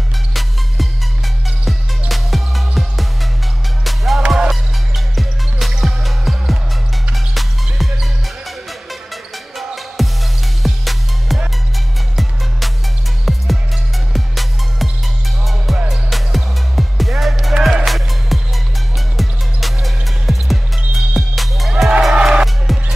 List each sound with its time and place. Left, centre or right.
0.3 s music: centre
17.6 s music: centre
17.8 s music: centre
22.1 s music: centre
22.4 s music: centre